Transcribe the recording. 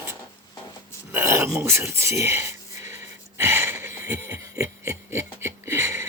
На мусорці.